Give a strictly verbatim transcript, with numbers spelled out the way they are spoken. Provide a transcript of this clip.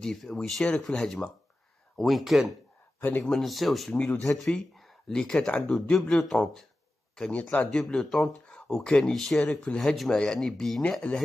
ويشارك في الهجمة. وين كان فإنك ما ننساوش الميلود هدفي اللي كانت عنده double tente، كان يطلع double tente وكان يشارك في الهجمة، يعني بناء.